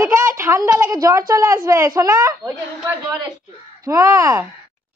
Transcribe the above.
ঠান্ডা লাগে, জ্বর চলে আসবে সোনা। ওই যে রূপার জ্বর এসছে। হ্যাঁ।